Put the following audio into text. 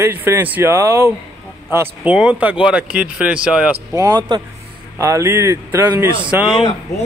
Diferencial, as pontas, agora aqui diferencial é as pontas, ali transmissão.